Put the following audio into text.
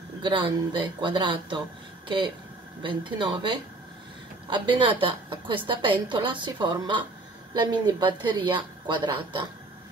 Grande quadrato che è 29, abbinata a questa pentola si forma la mini batteria quadrata.